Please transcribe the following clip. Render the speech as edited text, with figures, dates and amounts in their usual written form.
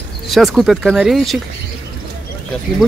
Сейчас купят канареечек. И